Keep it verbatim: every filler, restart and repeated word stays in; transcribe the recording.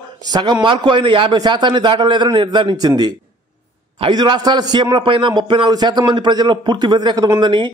సగం మార్కు అయిన యాభై శాతాన్ని దాటలేదని నిర్ధారించింది. ఐదు రాష్ట్రాల సీఎంలపైన ముప్పై నాలుగు శాతం మంది ప్రజల్లో పూర్తి వ్యతిరేకత ఉందని.